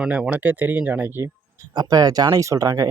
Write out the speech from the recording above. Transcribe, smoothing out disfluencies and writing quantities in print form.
உனக்கே தெரியும் ஜானகி. அப்போ ஜானகி சொல்கிறாங்க.